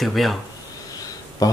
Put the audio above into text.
Twg puas yog? Paub.